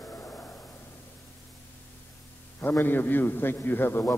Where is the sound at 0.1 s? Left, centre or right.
Left.